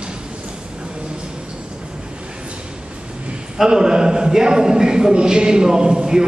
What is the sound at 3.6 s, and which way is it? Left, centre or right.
A man's voice, centre.